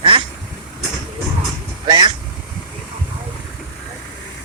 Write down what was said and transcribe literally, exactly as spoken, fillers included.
ฮะ อะไรนะ